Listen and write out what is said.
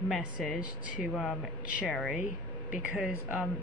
Message to Cherry, because